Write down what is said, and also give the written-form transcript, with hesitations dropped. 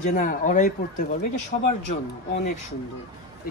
যে না ওরাই পড়তে পারবে, এটা সবার জন্য অনেক সুন্দর।